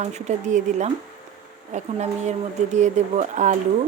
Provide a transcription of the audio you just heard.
মাংসটা দিয়ে দিলাম। এখন আমি এর মধ্যে দিয়ে দেব আলু।